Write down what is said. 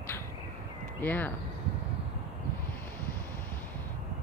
Yeah.